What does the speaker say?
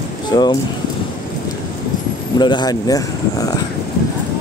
So mudah-mudahan ya.